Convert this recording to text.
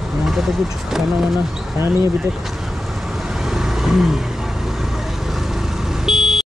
यहाँ पे तो कुछ खाना वाना खाया नहीं अभी तक।